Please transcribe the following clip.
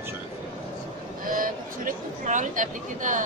طب شاركت في معارض قبل كده؟